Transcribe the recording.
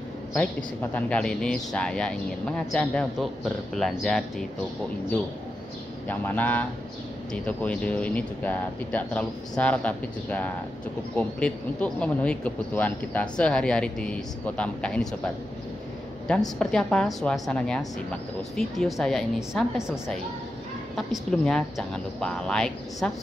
Baik, di kesempatan kali ini saya ingin mengajak Anda untuk berbelanja di toko Indo, yang mana di toko Indo ini juga tidak terlalu besar tapi juga cukup komplit untuk memenuhi kebutuhan kita sehari-hari di kota Mekah ini sobat. Dan seperti apa suasananya, simak terus video saya ini sampai selesai. Tapi sebelumnya jangan lupa like, subscribe.